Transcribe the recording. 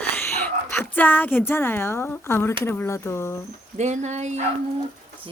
박자 괜찮아요. 아무렇게나 불러도. 내 나이 묻지.